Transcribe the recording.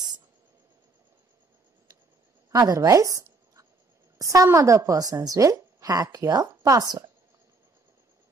Otherwise, some other persons will hack your password.